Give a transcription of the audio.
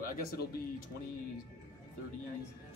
I guess it'll be 20, 30.